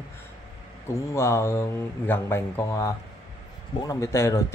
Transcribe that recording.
cũng gần bằng con 450T rồi.